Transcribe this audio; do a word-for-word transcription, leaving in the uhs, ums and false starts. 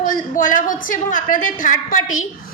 বলা হচ্ছে এবং আপনাদের থার্ড পার্টি।